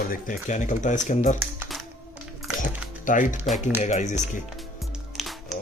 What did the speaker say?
देखते हैं क्या निकलता है इसके अंदर। बहुत टाइट पैकिंग है गाइस इसकी।